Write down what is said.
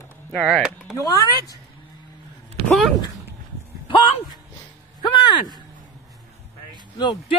All right. You want it? Punk! Punk! Come on! Little dick.